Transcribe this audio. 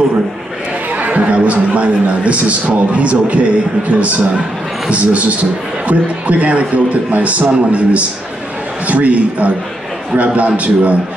Children. Like I wasn't invited. This is called He's Okay, because this is just a quick anecdote that my son, when he was 3, grabbed onto a